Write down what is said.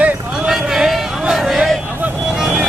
अमर रहे, अमर रहे।